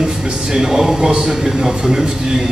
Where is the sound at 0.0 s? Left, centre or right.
Centre.